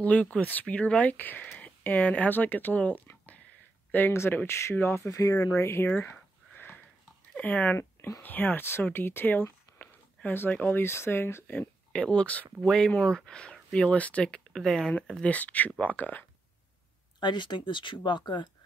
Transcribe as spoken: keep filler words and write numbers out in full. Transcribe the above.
Luke with speeder bike, and it has like its little things that it would shoot off of here and right here. And yeah, it's so detailed. It has like all these things, and it looks way more realistic than this Chewbacca. I just think this Chewbacca